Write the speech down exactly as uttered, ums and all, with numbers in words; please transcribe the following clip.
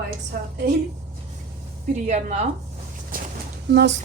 X L Пір'яна.